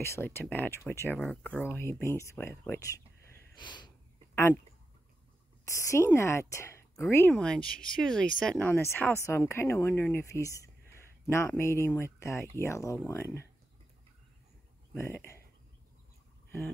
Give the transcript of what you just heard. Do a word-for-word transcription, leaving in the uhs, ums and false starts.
Bracelet to match whichever girl he mates with, which I'm seeing that green one. She's usually sitting on this house, so I'm kind of wondering if he's not mating with that yellow one. But I don't